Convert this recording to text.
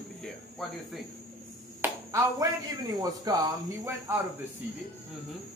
Here. What do you think? And when evening was come, he went out of the city.